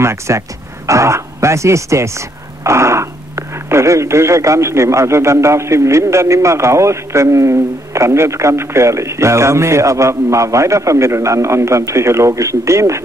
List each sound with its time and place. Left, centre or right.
0.0 s speech: right